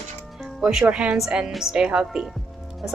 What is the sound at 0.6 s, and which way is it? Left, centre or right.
Speech, centre.